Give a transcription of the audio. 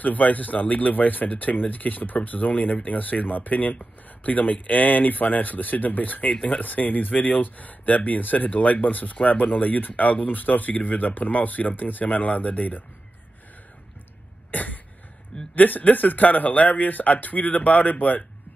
Advice. It's not legal advice, for entertainment, educational purposes only, and everything I say is my opinion. Please don't make any financial decision based on anything I say in these videos. That being said, hit the like button, subscribe button, all that YouTube algorithm stuff so you get the videos I put them out. See what I'm thinking, see I'm analyzing that data. This is kind of hilarious. I tweeted about it, but